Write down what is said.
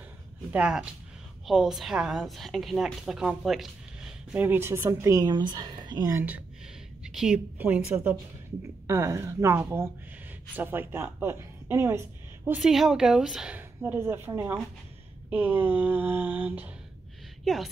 that Holz has and connect the conflict maybe to some themes and key points of the novel, stuff like that. But anyways, we'll see how it goes. That is it for now. And yeah.